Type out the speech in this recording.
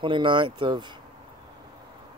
29th of